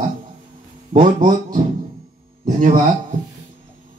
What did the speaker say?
बहुत बहुत धन्यवाद।